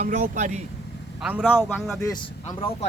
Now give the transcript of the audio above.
আমরাও পারি, আমরাও বাংলাদেশ, আমরাও পারি।